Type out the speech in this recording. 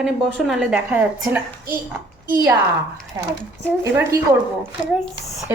এখানে বসো, নাহলে দেখা যাচ্ছে না। ইয়া, হ্যাঁ, এবার কি করব?